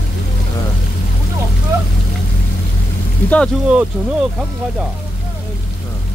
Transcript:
예. 이따 저거 전어 갖고 가자.